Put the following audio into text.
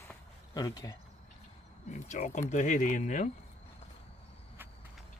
이렇게 조금 더 해야 되겠네요.